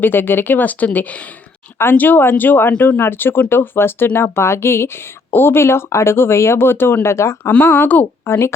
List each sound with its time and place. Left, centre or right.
0.0 s speech: left
1.8 s speech: left
7.6 s speech: left
8.2 s speech: left